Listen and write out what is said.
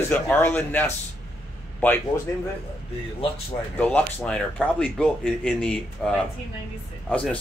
Is the Arlen Ness bike. What was the name of it? The Luxliner. The Luxliner, probably built in the 1996. I was going to